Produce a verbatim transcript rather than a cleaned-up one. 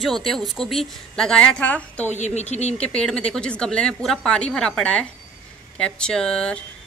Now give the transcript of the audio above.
जो होते हैं उसको भी लगाया था। तो ये मीठी नीम के पेड़ में देखो जिस गमले में पूरा पानी भरा पड़ा है, कैप्चर।